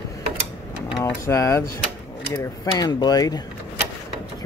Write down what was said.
On all sides. We'll get our fan blade.